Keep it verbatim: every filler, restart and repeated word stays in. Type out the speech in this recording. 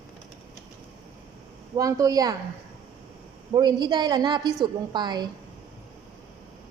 วางตัวอย่าง บริเวณที่ได้ระนาบที่สุดลงไป